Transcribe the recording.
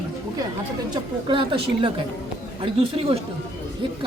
Okay, आता त्यांच्या पोकळ्या आता शिल्लक आहेत. आणि दुसरी गोष्ट, हे.